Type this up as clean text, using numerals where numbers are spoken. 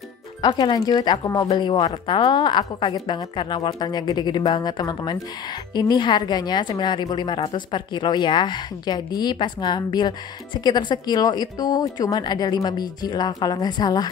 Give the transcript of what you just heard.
Oke lanjut, aku mau beli wortel. Aku kaget banget karena wortelnya gede-gede banget teman-teman. Ini harganya 9.500 per kilo ya. Jadi pas ngambil sekitar sekilo itu cuman ada 5 biji lah kalau nggak salah.